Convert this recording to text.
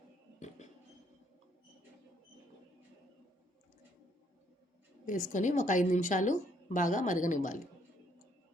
వేసుకొని ఒక 5 నిమిషాలు బాగా మరగనివ్వాలి.